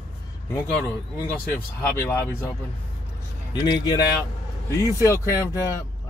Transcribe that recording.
You want to go to? We gonna see if Hobby Lobby's open. You need to get out. Do you feel cramped up?